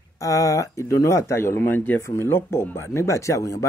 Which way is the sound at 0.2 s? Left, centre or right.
Left.